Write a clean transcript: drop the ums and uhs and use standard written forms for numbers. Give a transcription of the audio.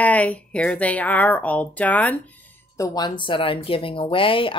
Okay, here they are all done. The ones that I'm giving away.